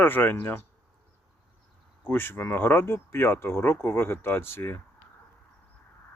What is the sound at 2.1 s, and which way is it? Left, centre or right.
Speech, left.